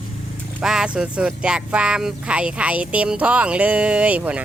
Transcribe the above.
ปลาสดๆจากฟาร์มไข่ไข่เต็มท้องเลยพุ่นนะ